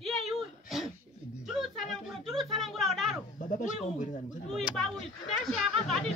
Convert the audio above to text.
Iye uyu tirikutsanangura kudaro. Uyu uyu Tinashe akabva ati.